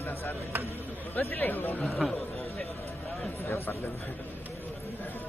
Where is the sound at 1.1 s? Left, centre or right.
Left.